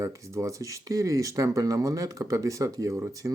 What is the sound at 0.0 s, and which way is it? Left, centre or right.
Speech, right.